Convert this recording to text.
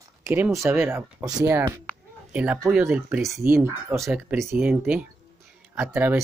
Queremos saber, o sea, el apoyo del presidente, o sea, el presidente a través.